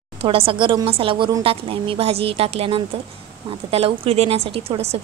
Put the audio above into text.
थोडासा गरम मसाला वरून टाकला आहे मी भाजी टाकल्यानंतर. आता त्याला उकळी देण्यासाठी थोडंसं.